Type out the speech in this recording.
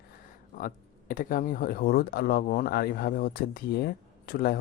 এটাকে আমি হলুদ আর লবণ আর এভাবে হচ্ছে দিয়ে চুলায়।